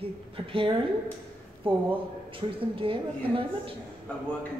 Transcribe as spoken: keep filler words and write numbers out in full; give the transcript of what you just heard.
Preparing for Truth and Dare at yes, the moment? Yeah. I work in